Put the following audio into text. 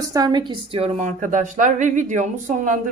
Göstermek istiyorum arkadaşlar ve videomu sonlandırmak.